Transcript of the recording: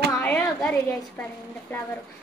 அழகாக ரெடி ஆயிடுச்சு பாருங்கள் இந்த ஃப்ளவரும்.